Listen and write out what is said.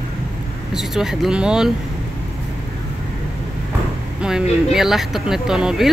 جيت واحد المول، المهم يلا حطتني الطوموبيل.